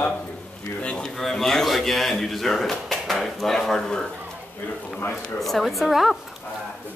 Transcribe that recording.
Beautiful. Thank you very much. And you again, you deserve it, right? A lot of hard work. Beautiful. The maestro. So it's a wrap.